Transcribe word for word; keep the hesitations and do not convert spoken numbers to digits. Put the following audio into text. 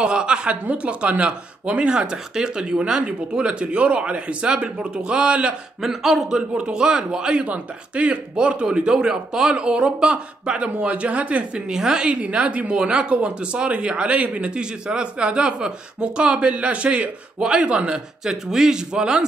أحد مطلقا، ومنها تحقيق اليونان لبطولة اليورو على حساب البرتغال من أرض البرتغال، وأيضا تحقيق بورتو لدوري أبطال أوروبا بعد مواجهته في النهائي لنادي موناكو وانتصاره عليه بنتيجة ثلاثة أهداف مقابل لا شيء، وأيضا تتويج فالنسيا.